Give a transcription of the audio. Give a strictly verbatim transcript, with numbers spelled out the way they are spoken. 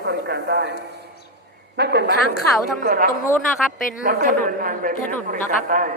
ทางเขาทางตรงนู้นนะครับ เป็นถนนถนนนะครับ